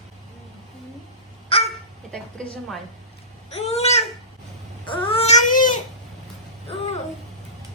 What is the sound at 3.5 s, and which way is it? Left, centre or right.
Babbling, left.